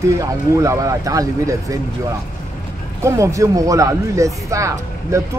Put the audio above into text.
En haut là-bas, là, t'as enlevé les 20 millions là. Comme mon vieux moro là, lui il est ça, il est trop.